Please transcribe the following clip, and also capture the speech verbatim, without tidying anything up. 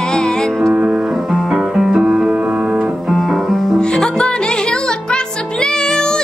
Up on a hill across a blue.